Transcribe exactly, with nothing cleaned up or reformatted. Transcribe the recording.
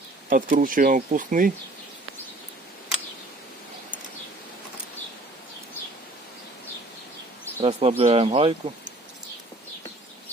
Откручиваем впускний. Расслабляем гайку.